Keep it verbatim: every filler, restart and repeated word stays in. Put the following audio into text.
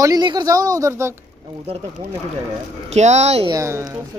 Trolley लेकर जाओ ना उधर तक. उधर तक कौन लेके जाएगा यार? क्या यार.